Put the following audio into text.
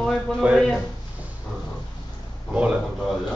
Pues no Puede veía. Ajá. Mola. Control ya.